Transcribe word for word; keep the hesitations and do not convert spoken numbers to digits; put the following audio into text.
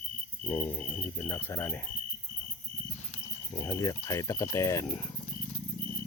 นี่มันจะเป็นลักษณะนี่ นี่เขาเรียกไข่ตั๊กแตน